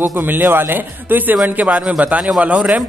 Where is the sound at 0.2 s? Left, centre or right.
Right.